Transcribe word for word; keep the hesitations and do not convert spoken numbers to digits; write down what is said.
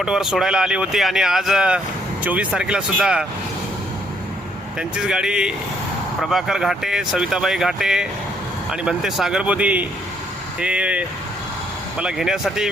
वर सोडायला आली होती आणि आज चोवीस तारखेला सुद्धा त्यांचीच गाडी प्रभाकर घाटे, सविताबाई घाटे आणि भंते सागरबोधी हे मला घेण्यासाठी.